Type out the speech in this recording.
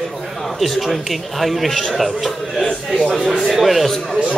is drinking Irish stout, whereas